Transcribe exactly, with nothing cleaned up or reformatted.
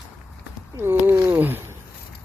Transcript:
อืม